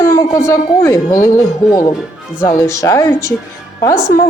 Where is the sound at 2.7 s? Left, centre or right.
Left.